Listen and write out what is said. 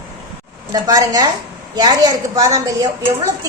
இந்த பாருங்க, யார் யாருக்கு பாதாம் பால் எவ்வளோ.